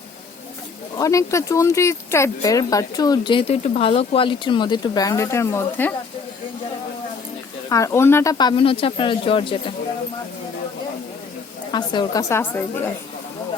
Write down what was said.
অনেকটা চুনরি টাইপের, বাট যেহেতু একটু ভালো কোয়ালিটির মধ্যে, একটু ব্র্যান্ডেডের মধ্যে। আর ওড়নাটা পাবেন হচ্ছে আপনারা জর্জেটে। আছে, ওর কাছে আছে এদিকে।